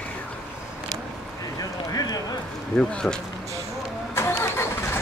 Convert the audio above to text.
Juksa.